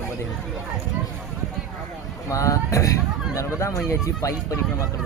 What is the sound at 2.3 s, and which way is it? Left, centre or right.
Speech, left.